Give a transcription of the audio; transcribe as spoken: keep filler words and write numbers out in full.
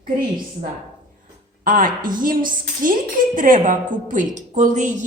Крісла. А їм скільки треба купити, коли